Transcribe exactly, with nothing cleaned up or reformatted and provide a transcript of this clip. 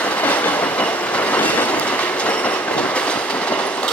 (no speech)